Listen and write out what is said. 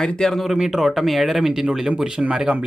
1600 metre ഓട്ടം 7.5 മിനിറ്റിന്റെ ഉള്ളിലും പുരുഷന്മാർ കംപ്ലീറ്റ്.